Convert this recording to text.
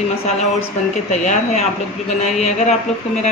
मसाला oats बनके तैयार है। आप लोग भी बनाइए। अगर आप लोग को मेरा